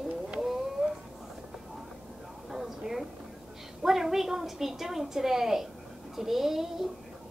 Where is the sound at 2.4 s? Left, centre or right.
Centre.